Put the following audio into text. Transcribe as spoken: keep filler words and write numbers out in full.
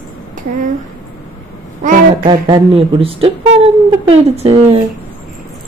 காக்கா தண்ணியை குடிச்சிட்டு பறந்து போயிடுச்சு.